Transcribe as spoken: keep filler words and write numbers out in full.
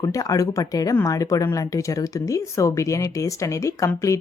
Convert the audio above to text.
అడుగు పట్టేయడం, మాడిపోవడం లాంటివి జరుగుతుంది. సో బిర్యానీ టేస్ట్ అనేది కంప్లీట్.